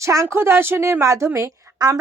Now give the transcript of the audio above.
সাংখ্য দর্শনের মাধ্যমে আমরা।